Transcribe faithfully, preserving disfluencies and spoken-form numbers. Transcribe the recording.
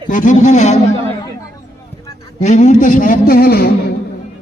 প্রথম খেলা এই মুহূর্তে সমাপ্ত হলো।